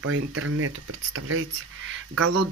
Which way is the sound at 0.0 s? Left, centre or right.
Right.